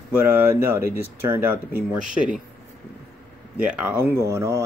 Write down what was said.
But no, they just turned out to be more shitty. Yeah, I'm going all